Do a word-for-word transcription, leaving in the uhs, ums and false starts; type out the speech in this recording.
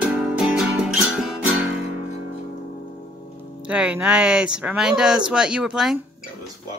Very nice. Remind us what you were playing? That was